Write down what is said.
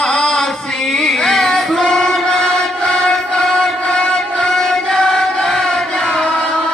सुनत।